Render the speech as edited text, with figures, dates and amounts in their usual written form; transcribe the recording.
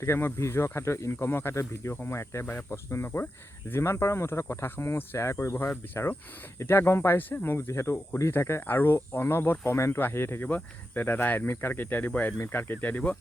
গতিকে মই ভিউজৰ খাতিৰত, ইনকমৰ খাতিৰত ভিডিঅ'সমূহ একেবাৰে প্ৰস্তুত নকৰোঁ। যিমান পাৰোঁ মুঠতে কথাসমূহ শ্বেয়াৰ কৰিব বিচাৰোঁ। এতিয়া গম পাইছে, মোক যিহেতু সুধি থাকে আৰু অনবৰত কমেণ্টটো আহিয়ে থাকিব যে দাদা, এডমিট কাৰ্ড কেতিয়া দিব, এডমিট কাৰ্ড কেতিয়া দিব।